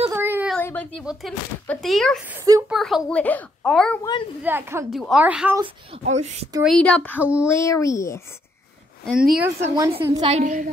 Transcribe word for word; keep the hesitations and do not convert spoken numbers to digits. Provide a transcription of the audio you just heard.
Really big evil Tim, but they are super hilarious. Our ones that come to our house are straight up hilarious. And these are the ones inside.